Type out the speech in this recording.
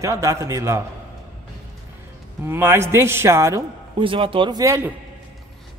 Tem uma data nele lá. Mas deixaram o reservatório velho.